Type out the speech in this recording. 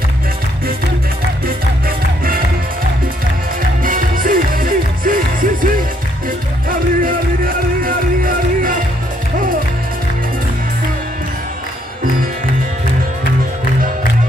Sí, sí, sí, sí, sí. Arriba, arriba, arriba, arriba, arriba. Oh.